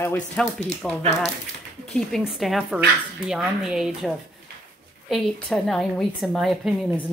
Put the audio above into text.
I always tell people that keeping Staffords beyond the age of 8 to 9 weeks, in my opinion, is